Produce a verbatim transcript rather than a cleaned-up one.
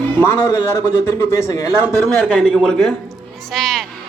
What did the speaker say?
மாணவர்கள் எல்லாரும் கொஞ்சம் திரும்பி பேசுங்க. எல்லாரும் பெருமையா இருக்கா இன்னைக்கு உங்களுக்கு? சார்.